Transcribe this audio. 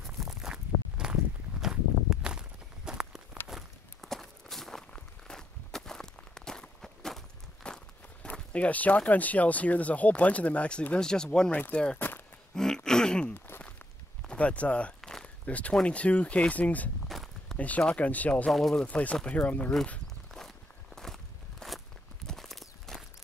They got shotgun shells here. There's a whole bunch of them, actually. There's just one right there. But there's 22 casings and shotgun shells all over the place up here on the roof.